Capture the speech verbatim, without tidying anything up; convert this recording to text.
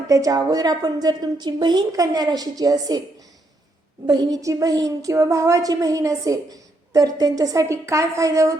त्याच्या अगोदर आपण जर तुमची बहीण कन्या राशीची असेल, बहिणीची बहीण किंवा भावाची बहीण असेल तर त्यांच्यासाठी काय फायदा होतो?